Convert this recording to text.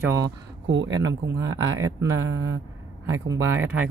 Cho khu S502, S203, S2.